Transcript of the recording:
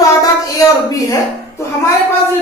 आदाद ए और बी है, तो हमारे पास जो